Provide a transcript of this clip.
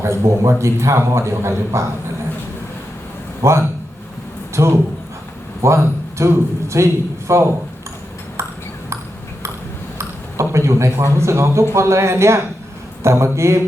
ไอ้วงว่ากินข้าวหม้อเดียวกันหรือเปล่านะฮะ One two one two three four ต้องไปอยู่ในความรู้สึกของทุกคนเลยอันเนี้ยแต่เมื่อกี้